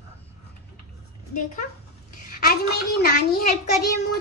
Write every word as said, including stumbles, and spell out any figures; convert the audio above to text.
देखा, आज मेरी नानी हेल्प कर रही है मुझे।